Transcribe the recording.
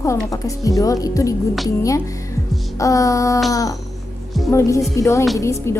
Kalau mau pakai spidol itu diguntingnya melebihi spidolnya, jadi spidol.